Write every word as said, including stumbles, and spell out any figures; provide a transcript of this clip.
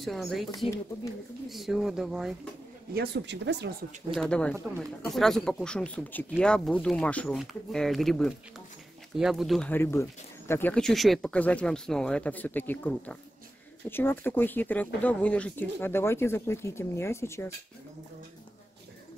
Все, надо идти. Все, давай. Я супчик. Давай сразу супчик. Да, давай. Потом это. И сразу покушаем супчик. Я буду mushroom, э, грибы. Я буду грибы. Так, я хочу еще показать вам снова. Это все-таки круто. И чувак такой хитрый. Куда вы лежите? А давайте заплатите мне, а сейчас.